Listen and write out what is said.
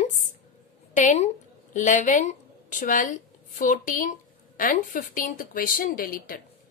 10, 11, 12, 14 and 15th question deleted.